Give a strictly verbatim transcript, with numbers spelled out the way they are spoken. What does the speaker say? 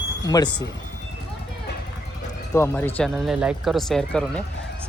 મળશે. તો અમારી ચેનલને લાઈક કરો, શેર કરો ને.